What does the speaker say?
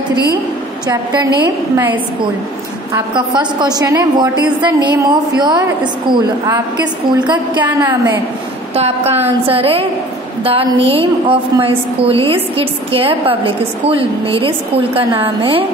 3, chapter name my school. आपका first question है, what is the name of your school? आपके school का क्या नाम है? तो आपका आंसर है, the name of my school is Kids Care Public School. मेरे स्कूल का नाम है।